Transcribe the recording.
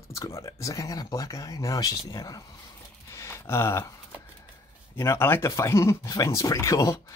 What's going on there? Is that guy got a black eye? No, it's just, yeah, I don't know. You know, I like the fighting. The fighting's pretty cool.